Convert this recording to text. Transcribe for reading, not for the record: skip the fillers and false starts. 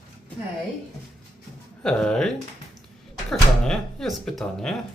Hej. Hej. Kochanie, jest pytanie.